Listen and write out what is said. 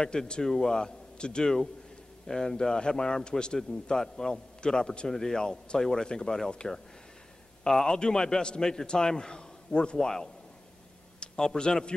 To do, and had my arm twisted and thought, well, good opportunity, I'll tell you what I think about health care. I'll do my best to make your time worthwhile. I'll present a few